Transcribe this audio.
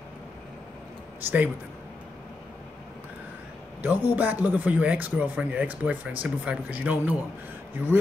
Stay with them. Don't go back looking for your ex-girlfriend, your ex-boyfriend, simple fact, because you don't know them. You really